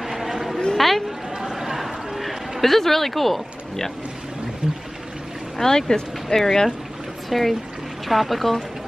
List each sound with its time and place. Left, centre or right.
0.0 s a sound: centre
0.7 s speech: centre
1.4 s chatter: centre
1.9 s a sound: centre
2.6 s speech: centre
5.6 s speech: centre
7.2 s speech: centre